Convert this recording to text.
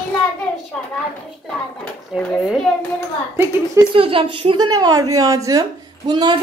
Şeylerde yaşarlar, kuşlarda. Evet. Eski evleri var. Peki bir şey söyleyeceğim. Şurada ne var Rüyacığım? Bunlar